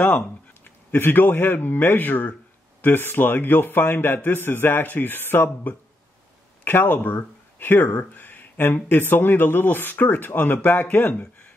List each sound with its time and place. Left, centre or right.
0.9 s speech: left